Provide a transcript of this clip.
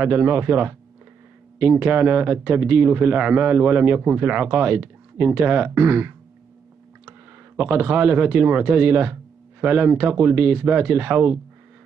المغفرة إن كان التبديل في الأعمال ولم يكن في العقائد. انتهى. وقد خالفت المعتزلة فلم تقل بإثبات الحوض.